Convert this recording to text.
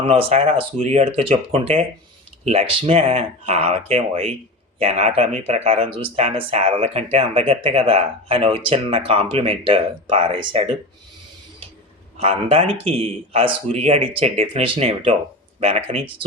మొన్నోసారి ఆ సూర్యగాడితో చెప్పుకుంటే, లక్ష్మి ఆమెకేమోయ్, ఎనాటమీ ప్రకారం చూస్తే ఆమె శారద కంటే అందగత్తె కదా అని ఒక చిన్న కాంప్లిమెంట్ పారేశాడు. అందానికి ఆ సూర్యగాడిచ్చే డెఫినేషన్ ఏమిటో వెనక నుంచి.